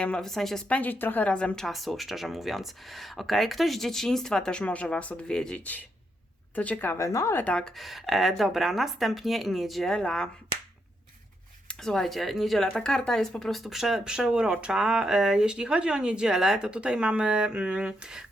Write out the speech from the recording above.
W sensie spędzić trochę razem czasu, szczerze mówiąc. Ok? Ktoś z dzieciństwa też może Was odwiedzić. To ciekawe, no ale tak. Dobra, następnie niedziela. Słuchajcie, niedziela, ta karta jest po prostu przeurocza. Jeśli chodzi o niedzielę, to tutaj mamy